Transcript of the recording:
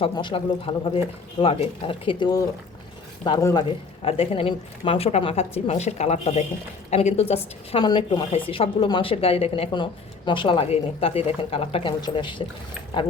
সব মশলাগুলো ভালোভাবে লাগে আর খেতেও দারুণ লাগে। আর দেখেন আমি মাংসটা মাখাচ্ছি, মাংসের কালারটা দেখেন, আমি কিন্তু জাস্ট সামান্য একটু মাখাইছি, সবগুলো মাংসের গায়ে দেখেন এখনও মশলা লাগেনি, তাতে দেখেন কালারটা কেমন চলে আসছে। আর